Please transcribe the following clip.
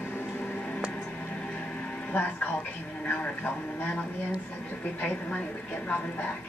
The last call came in an hour ago, and the man on the end said that if we paid the money, we'd get Robin back.